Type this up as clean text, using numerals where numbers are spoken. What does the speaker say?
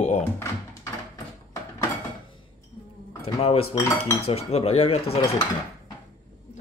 O. Te małe słoiki, coś. Dobra, ja to zaraz upnę.